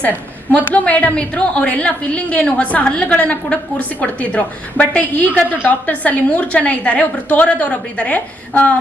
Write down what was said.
Sir, ಮೊದಲು madam ಇದ್ರು, ಅವರೆಲ್ಲ ಫಿಲ್ಲಿಂಗ್ ಏನು ಹೊಸ ಹಲ್ಲುಗಳನ್ನು ಕೂಡ ಕೂರಿಸಿ ಕೊಡ್ತಿದ್ರು. ಬಟ್ ಈಗದ್ದು ಡಾಕ್ಟರ್ಸ್ ಅಲ್ಲಿ ಮೂರು ಜನ ಇದ್ದಾರೆ. ಒಬ್ರು ತೋರದವ್ರೊಬ್ರು ಇದ್ದಾರೆ.